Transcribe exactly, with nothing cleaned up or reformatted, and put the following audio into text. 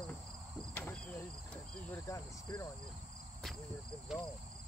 If he would have gotten to spit on you, he would have been gone.